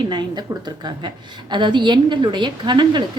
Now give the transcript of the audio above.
9 கொடுத்துருக்காங்க. அதாவது எண்களுடைய கணங்களுக்கு.